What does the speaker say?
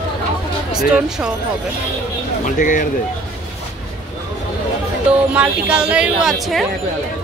Stone সহ হবে। তো মাল্টি কালারেরও আছে।